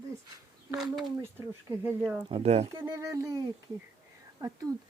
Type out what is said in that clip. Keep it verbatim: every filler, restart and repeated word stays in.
Десь наломиш трошки геляк. А де? Тільки невеликих. А тут.